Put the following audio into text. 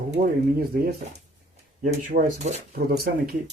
Говорю, і мені здається, я відчуваю себе продавцем, який